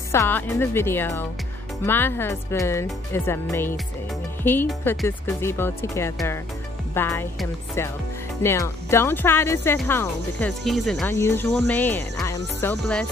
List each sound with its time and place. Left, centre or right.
0.1 s speech: centre